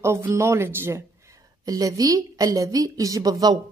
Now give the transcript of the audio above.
Of knowledge، الذي يجيب الضوء.